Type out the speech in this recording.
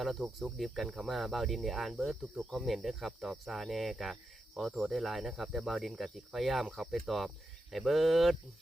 ารทุกข์สุขดิบกันเข้ามาบ่าวดินได้อ่านเบิดทุกๆคอมเมนต์เด้อครับตอบซาแน่กะขอโทษได้หลายนะครับ แต่บ่าวดินกะสิพยายามเข้าไปตอบให้เบิด